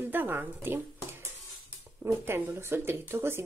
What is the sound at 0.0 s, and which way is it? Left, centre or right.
Speech, right.